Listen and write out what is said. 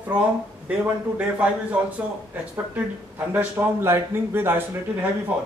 From day 1 to day 5 is also expected thunderstorm, lightning with isolated heavy fall.